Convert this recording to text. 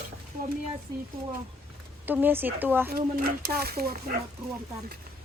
ตัวเมียสี่ตัว ตัวเมียสี่ตัว เออมันมีเก้าตัวทั้งหมดรวมกัน